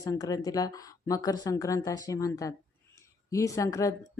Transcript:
संक्रांतीला मकर संक्रांत असे म्हणतात. ही संक्रांत.